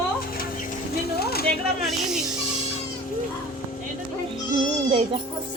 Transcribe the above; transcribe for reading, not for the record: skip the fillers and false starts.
నిన్ను దగ్గర అడిగింది.